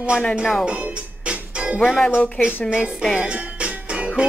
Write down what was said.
Want to know where my location may stand. Who